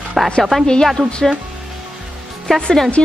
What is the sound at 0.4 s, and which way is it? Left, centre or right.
Speech, centre.